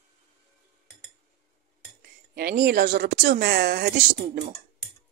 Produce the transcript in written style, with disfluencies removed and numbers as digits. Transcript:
يعني الا جربتوه ما هاديش تندموا.